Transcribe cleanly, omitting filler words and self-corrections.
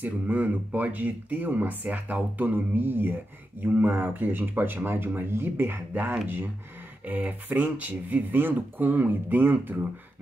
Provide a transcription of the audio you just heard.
Ser humano pode ter uma certa autonomia e uma, o que a gente pode chamar de uma liberdade frente, vivendo com e dentro.